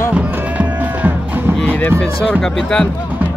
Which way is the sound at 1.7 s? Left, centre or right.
Left.